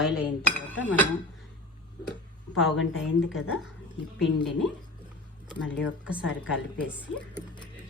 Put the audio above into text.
Boil అయిన తర్వాత మనం పావుగంట అయింది కదా, ఈ పిండిని మళ్ళీ ఒక్కసారి కలిపేసి.